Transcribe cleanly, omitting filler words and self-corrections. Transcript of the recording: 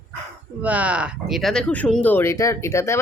বাহ, এটাতে খুব সুন্দর, এটাতে।